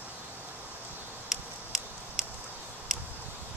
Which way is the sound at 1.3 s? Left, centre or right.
Centre.